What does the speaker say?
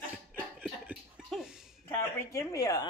Capri, give me a.